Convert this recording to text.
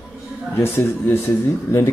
Je saisis l'indicateur.